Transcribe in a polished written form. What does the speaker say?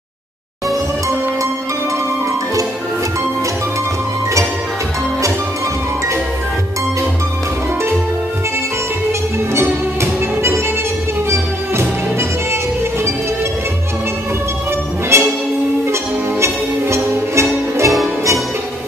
(no speech)